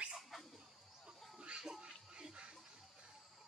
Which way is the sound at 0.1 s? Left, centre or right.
Centre.